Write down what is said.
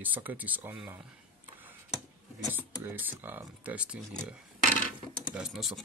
The socket is on now. This place I'm testing here, there's no